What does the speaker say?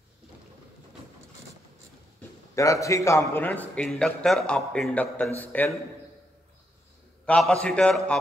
There are three components: inductor of inductance L, capacitor of